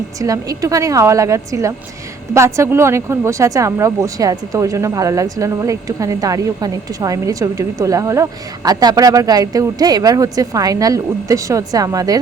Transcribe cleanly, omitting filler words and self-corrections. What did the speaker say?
নিচ্ছিলাম, একটুখানি হাওয়া লাগাচ্ছিলাম। বাচ্চাগুলো অনেকক্ষণ বসে আছে, আমরাও বসে আছি, তো ওই জন্য ভালো লাগছিল না বলে একটুখানি দাঁড়িয়ে ওখানে একটু সবাই মিলে ছবি টবি তোলা হলো। আর তারপরে আবার গাড়িতে উঠে এবার হচ্ছে ফাইনাল উদ্দেশ্য হচ্ছে আমাদের।